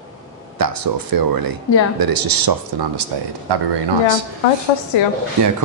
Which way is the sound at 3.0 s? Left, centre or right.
Right.